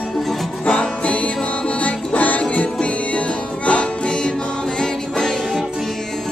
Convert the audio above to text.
Rock me, mama, like a wagon wheel. Rock me, mama, any way you feel.